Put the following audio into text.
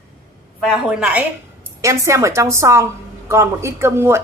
Và hồi nãy em xem ở trong xoong còn một ít cơm nguội.